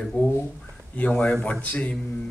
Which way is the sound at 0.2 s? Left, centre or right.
Left.